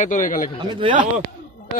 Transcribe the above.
अमित भैया।